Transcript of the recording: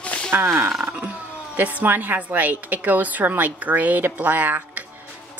This one has like, it goes from like gray to black.